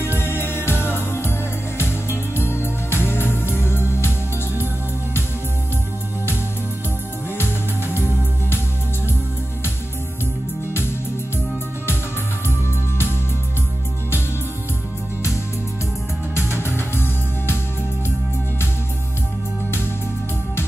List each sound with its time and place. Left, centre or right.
0.2 s music: left
7.3 s music: left
12.4 s music: left
16.3 s music: left